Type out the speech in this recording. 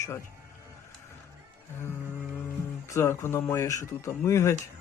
Так, вона має ще тут мигать.